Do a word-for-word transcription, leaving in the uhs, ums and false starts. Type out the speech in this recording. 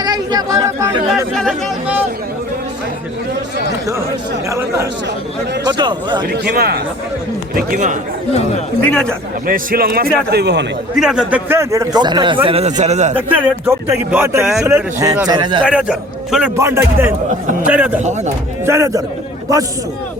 কত? এটা কি মাছ? এটা কি মাছ? তিন হাজার। আপনি শিলং মাছ মারতে হইব হনে। তিন হাজার। দেখছেন এটা জগটা কি ভাই? চার হাজার, চার হাজার। দেখছেন এটা জগটা কি? বানটা কি চলে? হ্যাঁ, চার হাজার। চার হাজার। চলেন বানটা কি দেন? চার হাজার, চার হাজার পাঁচশো।